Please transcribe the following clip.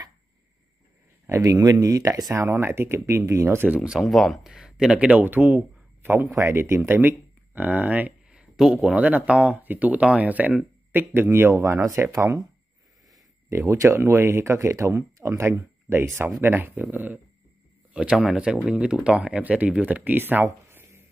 Đấy, vì nguyên lý tại sao nó lại tiết kiệm pin, vì nó sử dụng sóng vòm, tức là cái đầu thu phóng khỏe để tìm tay mic. Đấy. Tụ của nó rất là to, thì tụ to thì nó sẽ tích được nhiều và nó sẽ phóng để hỗ trợ nuôi các hệ thống âm thanh đẩy sóng. Đây này, ở trong này nó sẽ có những cái tụ to, em sẽ review thật kỹ sau.